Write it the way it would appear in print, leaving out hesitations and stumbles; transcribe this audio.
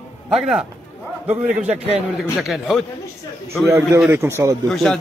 هكذا دوك نوريكم شا كاين، نوريكم شا كاين الحوت. شوية هكذا نوريكم salade de.